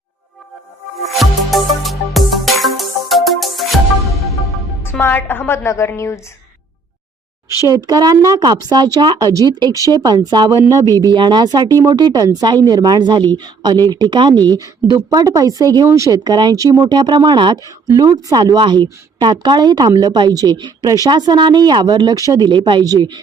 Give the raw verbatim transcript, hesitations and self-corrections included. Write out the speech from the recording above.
Smart Ahmednagar news. शेतकऱ्यांना कापसाच्या अजित एकशे पंचावन्न बी बियाण्यासाठी मोठी टंचाई निर्माण झाली. अनेक ठिकाणी दुप्पट पैसे घेऊन शेतकऱ्यांची मोठ्या प्रमाणात लूट चालू आहे. तात्काळ हे थांबलं पाहिजे. प्रशासनाने यावर लक्ष दिले पाहिजे.